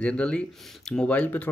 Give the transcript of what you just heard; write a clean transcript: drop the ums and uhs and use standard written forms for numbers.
Generally mobile पे थोड़ा।